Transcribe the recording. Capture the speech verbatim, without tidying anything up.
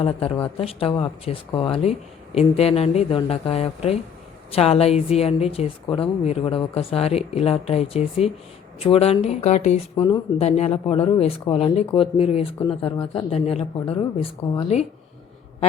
తర్వాత stove off చేసుకోవాలి. ఇంతేనండి దొండకాయ ఫ్రై. చాలా ఈజీ అండి చేసుకోవడం. మీరు కూడా ఒకసారి ఇలా ట్రై చేసి చూడండి. ఒక టీ స్పూను ధనియాల పౌడరు వేసుకోవాలండి. కొత్తిమీర వేసుకున్న తర్వాత ధనియాల పౌడరు వేసుకోవాలి.